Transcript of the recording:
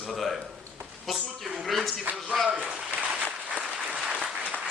Згадаємо. По суті, в українській державі.